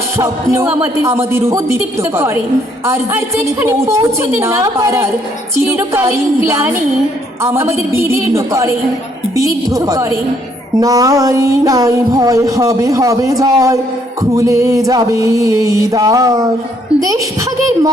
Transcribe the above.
স্বপ্ন আমাদের উদ্দীপ্ত করে, আর যেখানে পৌঁছতে না পারার চিরকালীন গ্লানি আমাদের বিদীর্ণ করে, বিদ্ধ করে। নাই নাই ভয়, হবে হবে জয়, খুলে যাবে এই দ্বার। দেশভাগের।